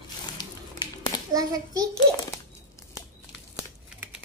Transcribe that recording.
Rasa ciki.